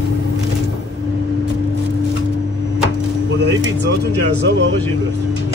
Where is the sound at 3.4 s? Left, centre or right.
Right.